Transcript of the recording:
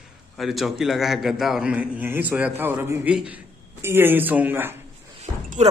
और ये चौकी लगा है गद्दा, और मैं यहीं सोया था और अभी भी यहीं सोऊंगा। पूरा।